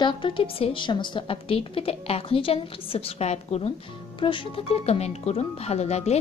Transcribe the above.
Doctor টিপসের সমস্ত update পেতে এখনই চ্যানেলটি সাবস্ক্রাইব করুন। প্রশ্ন থাকলে কমেন্ট করুন, ভালো লাগলে।